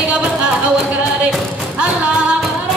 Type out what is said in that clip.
Gaba. Allah.